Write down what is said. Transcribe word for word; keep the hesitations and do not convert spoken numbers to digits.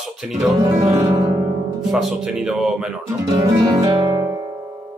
Sostenido, fa sostenido menor, ¿no?